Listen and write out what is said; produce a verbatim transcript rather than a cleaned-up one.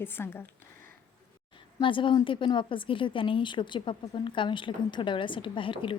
सांगा. माझा भाऊन ते पण वापस गेले होते आणि श्लोकचे पप्पा पण काव्यांशला घेऊन थोड्या वेळासाठी बाहेर गेले होते.